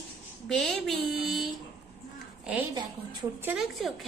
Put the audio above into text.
Baby, এই দেখো ছুটছে, দেখছো?